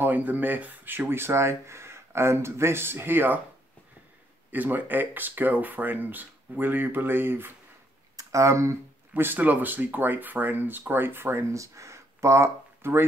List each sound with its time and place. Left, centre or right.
0.0 s speech: right
4.5 s speech: right
8.2 s speech: right
9.1 s speech: right
11.5 s speech: right